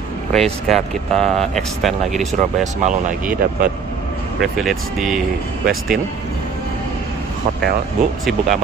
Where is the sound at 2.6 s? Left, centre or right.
Right.